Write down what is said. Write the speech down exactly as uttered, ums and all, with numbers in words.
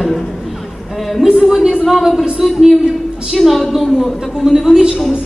Ми сьогодні з вами присутні ще на одному такому невеличкому.